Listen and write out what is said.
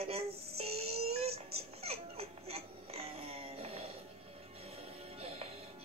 And seek.